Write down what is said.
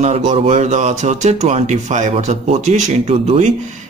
গড় বয়স দেওয়া আছে হচ্ছে 25, অর্থাৎ 25 ইন্টু 2।